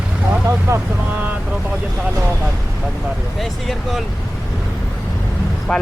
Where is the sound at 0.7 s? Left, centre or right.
Right.